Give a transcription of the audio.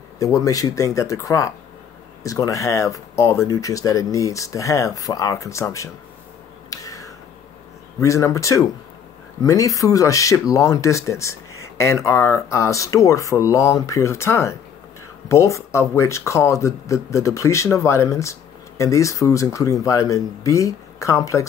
then what makes you think that the crop is going to have all the nutrients that it needs to have for our consumption? Reason number two, many foods are shipped long distance and are stored for long periods of time, both of which cause the depletion of vitamins in these foods, including vitamin B complex.